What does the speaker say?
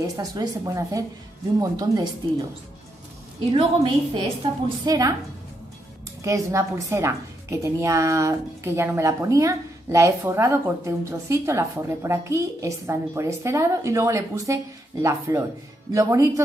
Estas flores se pueden hacer de un montón de estilos. Y luego me hice esta pulsera, que es una pulsera que tenía, que ya no me la ponía, la he forrado, corté un trocito, la forré por aquí, este también por este lado, y luego le puse la flor. Lo bonito